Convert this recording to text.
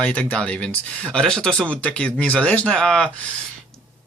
I tak dalej, więc. A reszta to są takie niezależne, a.